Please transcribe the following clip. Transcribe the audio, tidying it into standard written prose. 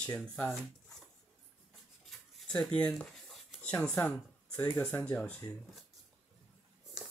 前翻，这边向上折一个三角形。